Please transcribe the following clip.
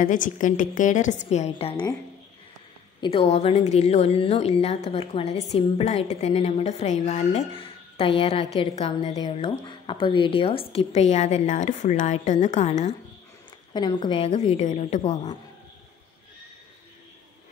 അത് chicken ടിക്കയുടെ recipe ആയിട്ടാണ്. ഇത് ഓവണും ഗ്രില്ലും ഒന്നും ഇല്ലാത്തവർക്ക് വളരെ സിമ്പിളായിട്ട് തന്നെ നമ്മുടെ ഫ്രൈ പാനിൽ തയ്യാറാക്കി എടുക്കാവുന്നതേ ഉള്ളൂ. അപ്പോൾ വീഡിയോ സ്കിപ്പ് ചെയ്യാതെ എല്ലാവരും ഫുള്ളായിട്ടൊന്ന് കാണുക. അപ്പോൾ നമുക്ക് വേഗം വീഡിയോയിലോട്ട് പോകാം.